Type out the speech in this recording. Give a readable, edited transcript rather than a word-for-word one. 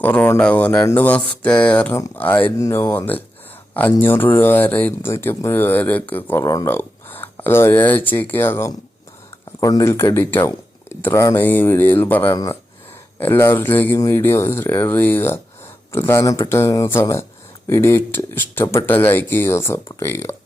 കുറവുണ്ടാകും. 2 മാസത്തെ കാരണം 1000 രൂപ മുതൽ 500 രൂപ വരെ, 250 രൂപ വരെയൊക്കെ കുറവുണ്ടാകും. അത് ഒരാഴ്ചയ്ക്കകം അക്കൗണ്ടിൽ ക്രെഡിറ്റ് ആവും. ഇത്രയാണ് ഈ വീഡിയോയിൽ പറയുന്നത്. എല്ലാവരിലേക്കും വീഡിയോ ഷെയർ ചെയ്യുക. പ്രധാനപ്പെട്ട ന്യൂസാണ്. വീഡിയോ ഇഷ്ടപ്പെട്ട ലൈക്ക് ചെയ്യുക, സപ്പോർട്ട് ചെയ്യുക.